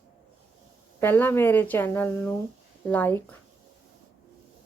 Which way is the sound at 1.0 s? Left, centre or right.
Centre.